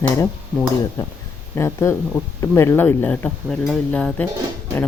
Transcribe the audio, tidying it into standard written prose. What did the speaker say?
നേരം മൂടി വെക്കാം. ഇതിനകത്ത് ഒട്ടും വെള്ളമില്ല കേട്ടോ. വെള്ളമില്ലാതെ വേണം.